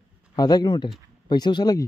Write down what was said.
आधा किलोमीटर? पैसा वैसा लगही?